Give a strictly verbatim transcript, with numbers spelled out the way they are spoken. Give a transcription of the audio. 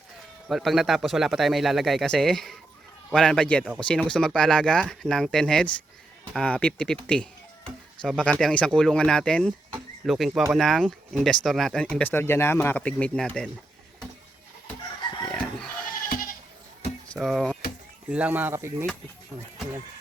Pag natapos, wala pa tayo mailalagay kasi wala na budget. O, kung sino gusto magpaalaga ng ten heads, ah, fifty fifty. So bakante ang isang kulungan natin. Looking po ako ng investor natin, investor dyan na mga kapigmate natin. Ayan. So, yun lang mga kapigmate. Ayan.